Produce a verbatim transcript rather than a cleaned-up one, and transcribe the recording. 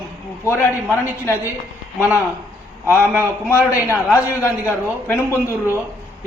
పోరాడి మరణించినది మన ఆమె కుమారుడైన రాజీవ్ గాంధీ గారు పెనుంబొందూరు.